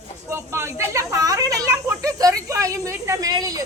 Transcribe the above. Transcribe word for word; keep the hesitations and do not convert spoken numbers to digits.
ഇതെല്ലാം പാറകളെല്ലാം പൊട്ടിത്തെറിക്കുവാ ഈ വീടിന്റെ മേളില്.